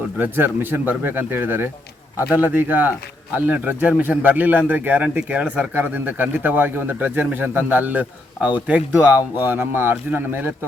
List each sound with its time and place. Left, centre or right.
0.2 s a man's voice: right